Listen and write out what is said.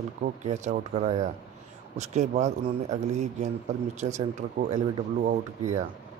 को catch out कराया। उसके बाद उन्होंने अगली ही गेंद पर मिचेल सेंटनर को एलबीडब्ल्यू आउट किया।